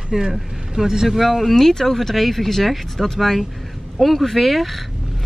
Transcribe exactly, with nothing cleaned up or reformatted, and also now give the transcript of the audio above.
Ja. Maar het is ook wel niet overdreven gezegd dat wij ongeveer